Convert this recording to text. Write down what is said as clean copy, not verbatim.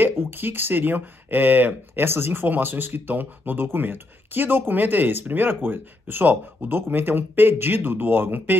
O que seriam essas informações que estão no documento. Que documento é esse? Primeira coisa, pessoal, o documento é um pedido do órgão.